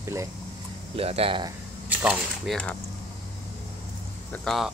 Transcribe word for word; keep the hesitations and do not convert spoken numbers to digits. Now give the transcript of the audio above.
ไปเลย เหลือแต่กล่องเนี่ยครับ แล้วก็